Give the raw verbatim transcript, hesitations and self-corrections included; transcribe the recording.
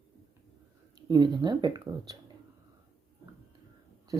ఈ విధంగా పెట్టుకోవచ్చండి.